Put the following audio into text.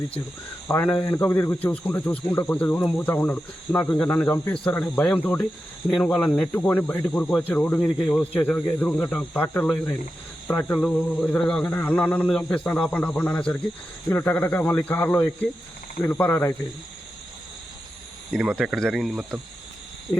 ఇచ్చారు. ఆయన వెనకకు తిరిగి చూసుకుంటూ చూసుకుంటూ కొంత దూరం పోతూ ఉన్నాడు. నాకు ఇంకా నన్ను చంపేస్తారనే భయంతో నేను వాళ్ళని నెట్టుకొని బయటకు ఉరుకు వచ్చి రోడ్డు మీదకి వచ్చేసరికి ఎదురుగా ట్రాక్టర్లో ఎదురైంది. ట్రాక్టర్లు ఎదురుగానే అన్న అన్న నన్ను చంపేస్తాను, రాపండి రాపండి అనేసరికి వీళ్ళు టకటక మళ్ళీ కారులో ఎక్కి వీళ్ళు పరారైపోయింది. ఇది మొత్తం ఎక్కడ జరిగింది మొత్తం?